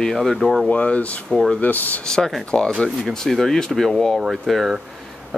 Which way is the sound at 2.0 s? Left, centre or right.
Centre.